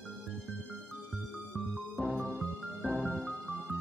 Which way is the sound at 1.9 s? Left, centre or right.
Right.